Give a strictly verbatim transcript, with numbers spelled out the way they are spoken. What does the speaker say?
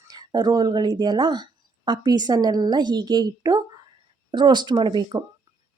ರೋಲ್ಗಳಿದೆಯಲ್ಲ, ಆ ಪೀಸನ್ನೆಲ್ಲ ಹೀಗೆ ಇಟ್ಟು ರೋಸ್ಟ್ ಮಾಡಬೇಕು.